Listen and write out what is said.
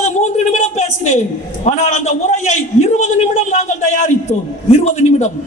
3 நிமிடம் பேசினேன். ஆனால் அந்த உரையை 20 நிமிடம் நாங்கள் தயாரித்தோம். 20 நிமிடம்.